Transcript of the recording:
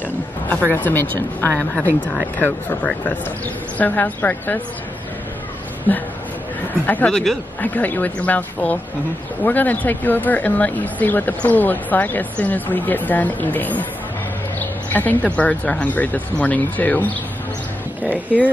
I forgot to mention, I am having Diet Coke for breakfast. So how's breakfast? Really good. I caught you with your mouth full. We're gonna take you over and let you see what the pool looks like as soon as we get done eating. I think the birds are hungry this morning too. Okay, here